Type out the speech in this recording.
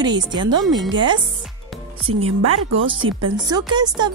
Christian Domínguez. Sin embargo, si pensó que esta